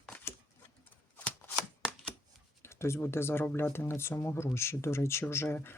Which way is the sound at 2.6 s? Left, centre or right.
Left.